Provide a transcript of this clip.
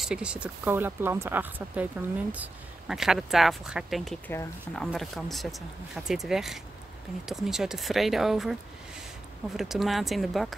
Stukje zit een cola plant erachter, pepermunt. Maar ik ga de tafel ga ik denk ik aan de andere kant zetten. Dan gaat dit weg. Ik ben hier toch niet zo tevreden over. Over de tomaten in de bak.